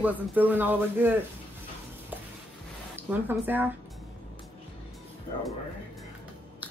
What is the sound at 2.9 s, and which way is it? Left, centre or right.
Speech, centre.